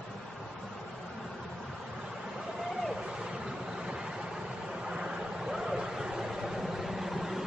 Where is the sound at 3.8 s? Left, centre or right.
Centre.